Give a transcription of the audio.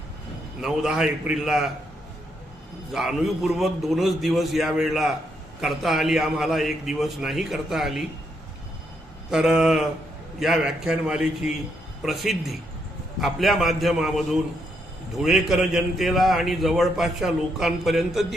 9-10 एप्रिलला जाणीवपूर्वक दोनच दिवस यावेळेला करता आली आम्हाला, एक दिवस नाही करता आली. तर या व्याख्यानमालेची प्रसिद्धी आपल्या माध्यमामधून धुळेकर जनतेला आणि जवळपासच्या लोकांपर्यंत.